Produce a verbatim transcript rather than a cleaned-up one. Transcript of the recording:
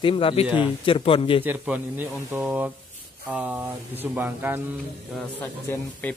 Tim tapi Iya. di Cirebon nggih. Cirebon ini untuk uh, disumbangkan ke Sekjen P.